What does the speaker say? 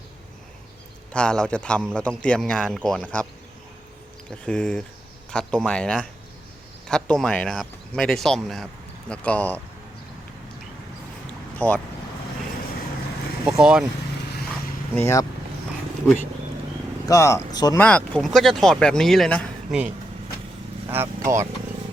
ถ้าเราจะทำเราต้องเตรียมงานก่อนนะครับ ก็คือคลัตช์ตัวใหม่นะ คลัตช์ตัวใหม่นะครับ ไม่ได้ซ่อมนะครับ แล้วก็ ถอด อุปกรณ์ นี่ครับ อุ้ย ก็ส่วนมากผมก็จะถอดแบบนี้เลยนะ นี่ นะครับ ถอด